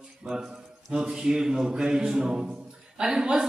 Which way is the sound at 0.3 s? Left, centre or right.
Centre.